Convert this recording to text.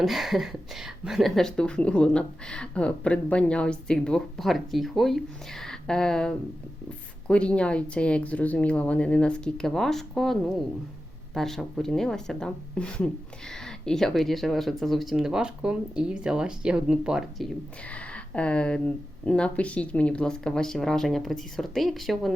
Мене наштовхнуло на придбання ось цих двох партій хой. Вкоріняються, я як зрозуміла, вони не наскільки важко. Ну, перша вкорінилася, да? І я вирішила, що це зовсім не важко, і взяла ще одну партію. Напишіть мені, будь ласка, ваші враження про ці сорти, якщо вони.